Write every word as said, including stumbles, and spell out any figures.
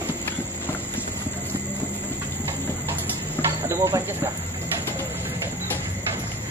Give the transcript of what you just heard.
Ada mau pancis kah?